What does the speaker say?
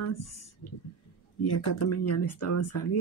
Y acá también ya le estaba saliendo.